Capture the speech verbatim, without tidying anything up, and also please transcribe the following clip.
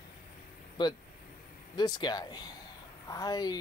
But this guy, I